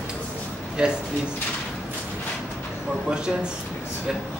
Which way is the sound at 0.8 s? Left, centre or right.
Centre.